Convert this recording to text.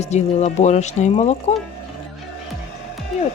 Розділила борошно і молоко. І от.